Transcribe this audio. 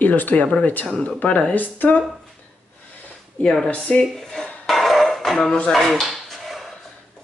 Y lo estoy aprovechando para esto. Y ahora sí, vamos a ir.